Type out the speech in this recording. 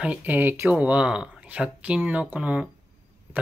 はい、今日は100均のこの